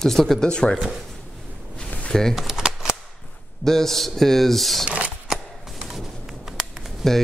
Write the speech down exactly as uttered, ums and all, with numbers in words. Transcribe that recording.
Just look at this rifle, okay? This is a